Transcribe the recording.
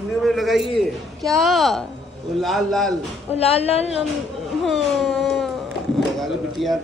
में लगाइए। क्या? वो लाल लाल। वो लाल लाल, हाँ। लगा ले बिटिया।